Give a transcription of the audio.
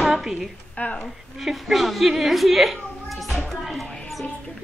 Poppy. Oh. You freaking idiot.